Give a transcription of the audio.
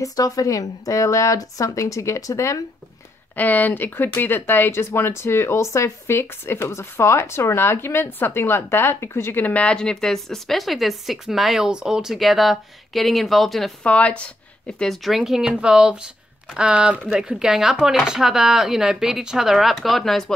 Pissed off at him. They allowed something to get to them. And it could be that they just wanted to also fix, if it was a fight or an argument, something like that, because you can imagine if there's, especially if there's six males all together getting involved in a fight, if there's drinking involved, they could gang up on each other, you know, beat each other up. God knows what.